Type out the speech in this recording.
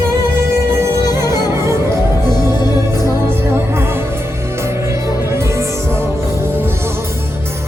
흩어져가 있어도.